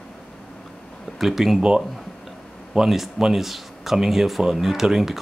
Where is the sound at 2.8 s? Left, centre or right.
Centre.